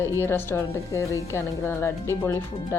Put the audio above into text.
ഈ റെസ്റ്റോറൻറ്റ് കയറിയിരിക്കുകയാണെങ്കിൽ നല്ല അടിപൊളി ഫുഡാണ്.